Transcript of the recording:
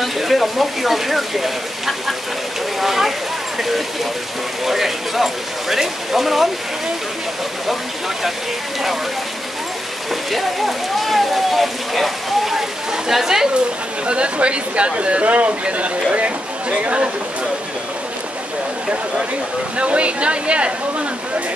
Fit a monkey or a beer can. Okay, so, ready? Coming on. Oh, you knocked that tower. Yeah. Does it? Oh, that's where he's got the. Okay, there you go. Camera's ready? No, wait, not yet. Hold on. Okay.